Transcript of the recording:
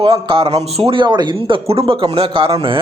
காரணம், சூர்யாவோட இந்த குடும்ப கம்பெனி தான் காரணம்னு.